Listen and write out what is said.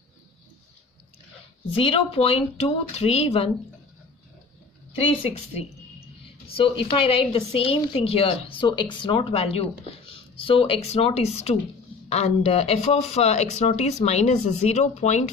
0.231363. So if I write the same thing here, so x naught value, so x naught is 2 and f of x naught is minus 0.